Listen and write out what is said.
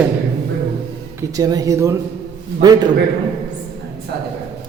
Kitchen, हे दोन bedroom. Bedroom आणि साधे बेडरूम.